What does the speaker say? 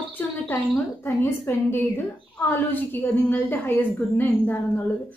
കുറച്ചൊന്ന് ടൈം തനിയെ സ്പെൻഡ് ചെയ്ത് ആലോചിക്കുക നിങ്ങളുടെ ഹയസ്റ്റ് ഗുഡിന് എന്താണെന്നുള്ളത്.